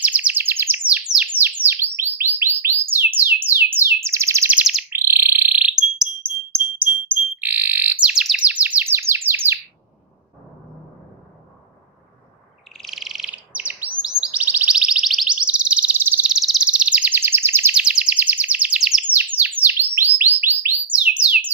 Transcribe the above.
(no speech)